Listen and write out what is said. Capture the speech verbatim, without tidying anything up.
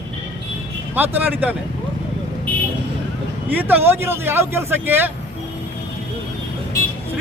ಮಾತನಾಡಿದ್ದಾನೆ. ಈತ ಹೋಗಿರೋದು ಯಾವ ಕೆಲಸಕ್ಕೆ?